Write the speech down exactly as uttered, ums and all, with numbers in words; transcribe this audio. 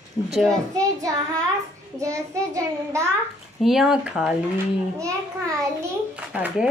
ज से जहाज, ज से झंडा, या खाली, या खाली। आगे।